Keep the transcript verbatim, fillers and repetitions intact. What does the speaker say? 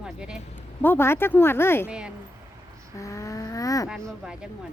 วดอยู่เด้ บ่บาจักงวดเลย แม่น ปาด บ้านบ่บาจักงวด